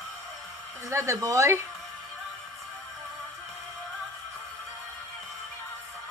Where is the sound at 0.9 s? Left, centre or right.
Right.